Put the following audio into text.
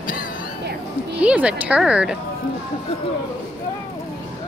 He is a turd.